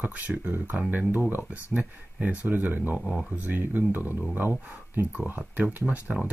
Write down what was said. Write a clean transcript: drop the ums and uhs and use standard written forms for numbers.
各種関連動画をですね、それぞれの不随運動の動画をリンクを貼っておきましたので、